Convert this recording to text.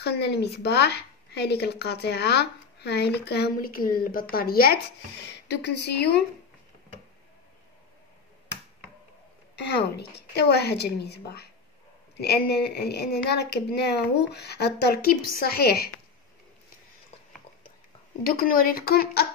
دخلنا المصباح، هاي لك القاطعة، هاي لك هاموليك البطاريات. دوك نسيو هاوليك توهج المصباح لأننا ركبناه التركيب الصحيح. دوك نوري لكم.